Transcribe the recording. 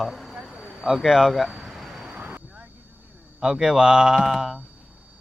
ဟုတ်ကဲ့၊ ဟုတ်ကဲ့၊ ဟုတ်ကဲ့ပါ။